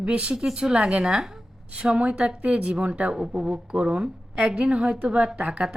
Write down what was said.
বেশি কিছু লাগে না, সময় থাকতে জীবনটা উপভোগ করুন। একদিন হয়তো বা টাকা।